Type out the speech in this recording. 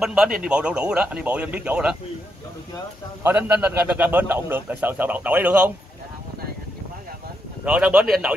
Bến đi, anh đi bộ đủ đủ rồi đó, anh đi bộ em biết chỗ rồi đó. Thôi đến ra bến đậu cũng được, sợ đậu đây được không? Rồi ra bến đi anh đậu.